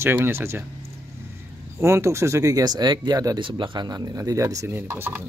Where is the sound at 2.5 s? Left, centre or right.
Right.